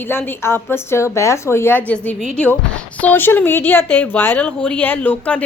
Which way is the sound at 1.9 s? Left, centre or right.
Centre.